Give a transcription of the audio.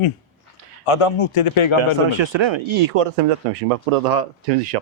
Adam Nuh dedi, peygamber demedi. Ben sana bir şey söyleyeyim mi? İyi ki orada temizletmemişim. Bak burada daha temiz iş yaptım.